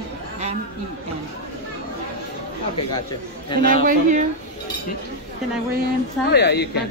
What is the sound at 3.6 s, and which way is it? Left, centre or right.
Speech, right.